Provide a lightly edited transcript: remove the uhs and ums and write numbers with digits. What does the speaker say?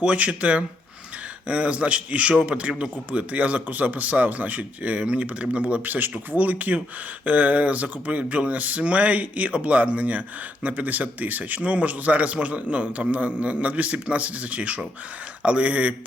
Хочете. Значить, і що потрібно купити. Я записав, значить, мені потрібно було 50 штук вуликів, закупив бджолине сімей і обладнання на 50 тисяч. Ну, зараз можна, ну, там на 215 тисяч я йшов. Але